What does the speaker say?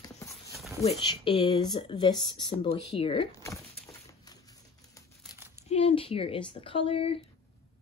which is this symbol here. And here is the color.